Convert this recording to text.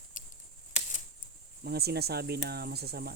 Mga sinasabi na masasama.